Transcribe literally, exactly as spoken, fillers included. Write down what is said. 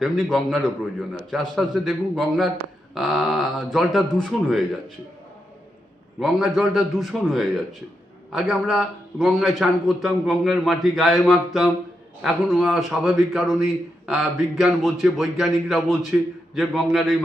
তেমনি গঙ্গারও প্রয়োজন আছে। আস্তে আস্তে দেখুন গঙ্গার জলটা দূষণ হয়ে যাচ্ছে, গঙ্গার জলটা দূষণ হয়ে যাচ্ছে। আগে আমরা গঙ্গায় স্নান করতাম, গঙ্গার মাটি গায়ে মাখতাম। এখন স্বাভাবিক কারণেই বিজ্ঞান বলছে, বৈজ্ঞানিকরা বলছে যে গঙ্গার এই।